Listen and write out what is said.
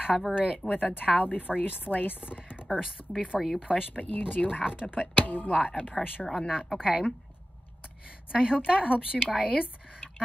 Cover it with a towel before you slice or before you push, but you do have to put a lot of pressure on that, okay? So I hope that helps you guys.